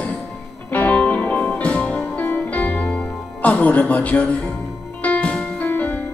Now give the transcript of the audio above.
Onward on my journey.